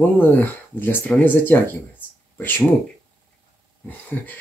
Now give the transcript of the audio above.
Он для страны затягивается. Почему?